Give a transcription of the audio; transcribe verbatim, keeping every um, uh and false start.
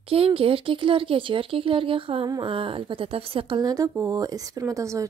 Keyingi erkaklargacha, erkaklarga ham albatta tavsiya qilinadi. Bu spermatozoid.